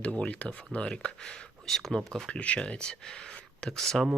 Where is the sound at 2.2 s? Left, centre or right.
Left.